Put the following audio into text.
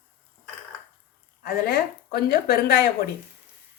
அதில் கொஞ்சம் பெருங்காய பொடி.